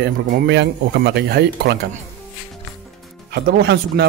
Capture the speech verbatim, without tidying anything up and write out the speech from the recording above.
Emerick Aubameyang uu ka maqan yahay kulankan. Haddaba waxaan sugnaa.